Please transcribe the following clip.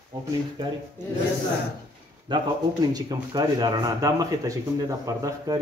Opening ښکاري؟ دا که opening چې کوم ښکاري، دا رڼا دا مخې ته چې کوم دی، دا پرده ښکاري.